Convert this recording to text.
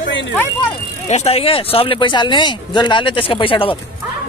यस्ता के सबले पैसा हाल्ने, जसले हाल्ने त्यसको पैसा डबल।